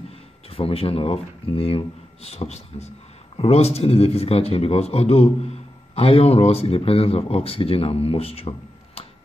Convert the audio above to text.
to formation of new substance. Rusting is a physical change because although iron rusts in the presence of oxygen and moisture.